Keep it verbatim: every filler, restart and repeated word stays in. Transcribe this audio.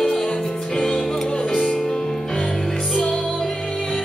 Close, and so.